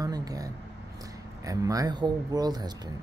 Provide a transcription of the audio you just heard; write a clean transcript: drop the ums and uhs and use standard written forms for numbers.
Again. And my whole world has been